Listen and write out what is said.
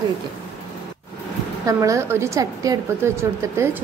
നമ്മൾ ഒരു ചട്ടി അടുപ്പത്ത് വെച്ച് കൊടുത്തിട്ട്.